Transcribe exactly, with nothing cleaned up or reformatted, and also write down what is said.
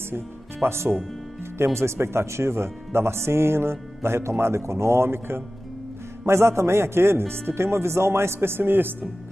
Que passou. Temos a expectativa da vacina, da retomada econômica, mas há também aqueles que têm uma visão mais pessimista.